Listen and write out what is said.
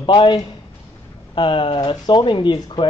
By solving these